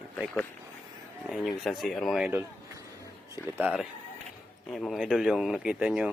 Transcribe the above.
Paikot. Ayan yung isang CR mga idol. Silitare. Ayan mga idol yung nakita nyo.